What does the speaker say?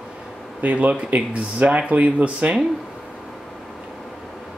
They look exactly the same.